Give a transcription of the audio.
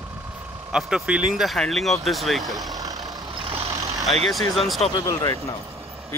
After feeling the handling of this vehicle, I guess he's unstoppable right now.